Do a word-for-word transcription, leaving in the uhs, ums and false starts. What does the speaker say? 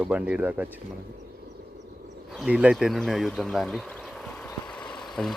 బండి ఈడ దాకా వచ్చింది మనకి. నీళ్ళు అయితే ఎన్ని ఉన్నాయో చూద్దాం దాన్ని. అది.